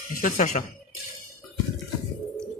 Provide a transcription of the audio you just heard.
Ничего страшного.